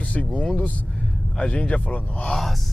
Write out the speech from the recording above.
Segundos, a gente já falou, nossa!